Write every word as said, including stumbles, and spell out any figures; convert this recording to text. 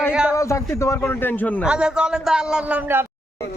দালাল থাকতে তোমার কোনো টেনশন নাই। আচ্ছা চলেন তো, আল্লাহর নাম।